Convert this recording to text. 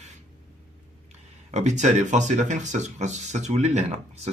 وبالتالي الفاصلة فين خصها تولي لهنا، خصها.